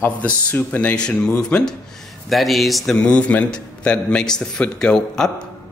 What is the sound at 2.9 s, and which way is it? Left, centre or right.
A man's voice, centre.